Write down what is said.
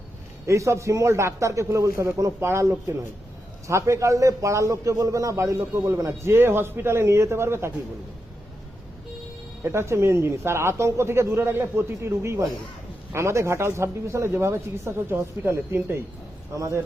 এইসব সিম্বল ডাক্তারকে খুলে বলতে হবে, কোনো পাড়ার লোককে নয়। সাপে কাটলে পাড়ার লোককে বলবে না, বাড়ির লোককে বলবে না, যে হসপিটালে নিয়ে যেতে পারবে তাকেই বলবে। এটা হচ্ছে মেন জিনিস। আর আতঙ্ক থেকে দূরে রাখলে প্রতিটি রুগীই বাঁচবে। আমাদের ঘাটাল সাব ডিভিশনে যেভাবে চিকিৎসা চলছে হসপিটালে, তিনটেই আমাদের।